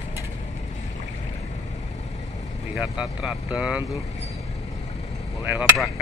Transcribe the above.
Ele já tá tratando. Vou levar pra